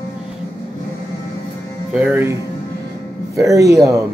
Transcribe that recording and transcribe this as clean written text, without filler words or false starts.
Very, very